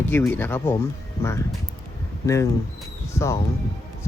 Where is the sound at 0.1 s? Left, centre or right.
Centre.